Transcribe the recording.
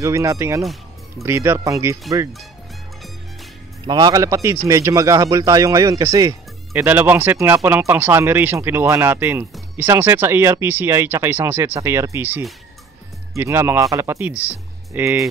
Gawin nating breeder pang gift bird. Mga kalapatids, medyo maghahabol tayo ngayon kasi dalawang set nga po ng pang summer race yung kinuha natin. Isang set sa ARPCI tsaka isang set sa KRPC. Yun nga mga kalapatids,